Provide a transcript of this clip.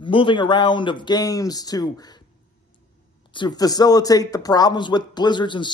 Moving around of games to facilitate the problems with blizzards and